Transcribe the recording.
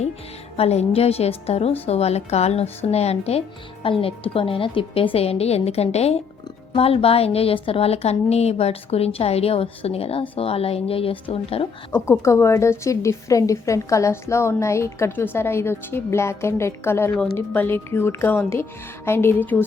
వాళ్ళు ఎంజాయ్ చేస్తారు. సో వాళ్ళకి కాళ్ళు నొస్తున్నాయి అంటే వాళ్ళని ఎత్తుకొనైనా తిప్పేసేయండి, ఎందుకంటే వాళ్ళు బాగా ఎంజాయ్ చేస్తారు. వాళ్ళకి అన్ని బర్డ్స్ గురించి ఐడియా వస్తుంది కదా, సో అలా ఎంజాయ్ చేస్తూ ఉంటారు. ఒక్కొక్క బర్డ్ వచ్చి డిఫరెంట్ డిఫరెంట్ కలర్స్లో ఉన్నాయి. ఇక్కడ చూసారా, ఇది వచ్చి black and red కలర్లో ఉంది, భలే క్యూట్గా ఉంది. అండ్ ఇది.